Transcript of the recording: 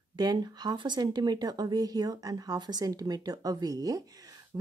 Then half a centimeter away here and half a centimeter away,